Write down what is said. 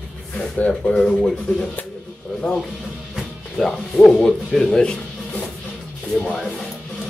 Это я по Воль сегодня поеду продам. Так, ну вот, теперь, значит, снимаем.